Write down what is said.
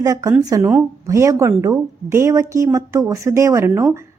ಕಂಸನು ಭಯಗೊಂಡು ದೇವಕಿ ಮತ್ತು ವಸುದೇವರನ್ನು.